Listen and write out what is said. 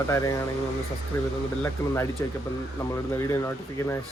ആരെയാണെങ്കിൽ ഒന്ന് സബ്സ്ക്രൈബ് ചെയ്തൊന്ന് ബെല്ലൊക്കെ ഒന്ന് അടിച്ചു വയ്ക്കപ്പം നമ്മളിടുന്ന വീഡിയോ നോട്ടിഫിക്കേഷൻ.